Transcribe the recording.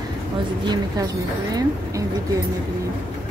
Ҳозир дуюм этаж мебурем, ин видео мебинем.